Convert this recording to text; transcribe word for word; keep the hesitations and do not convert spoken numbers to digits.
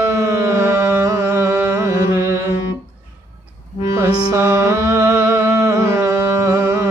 पसार।